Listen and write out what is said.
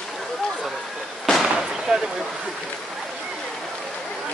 それって。ツイッターでもよく。